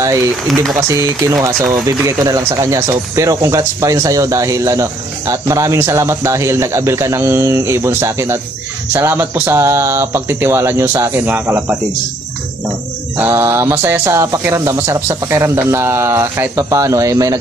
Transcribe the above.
Ay hindi mo kasi kinuha, so bibigay ko na lang sa kanya. So pero congrats pa rin sa iyo dahil ano, at maraming salamat dahil nag-avail ka ng ibon sa akin at salamat po sa pagtitiwala niyo sa akin, mga kalapatids. No. Masaya sa pakiramdam, masarap sa pakiramdam na kahit papaano ay may